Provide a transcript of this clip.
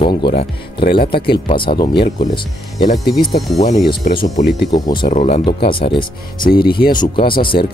Góngora relata que el pasado miércoles, el activista cubano y expreso político José Rolando Cázares se dirigía a su casa cerca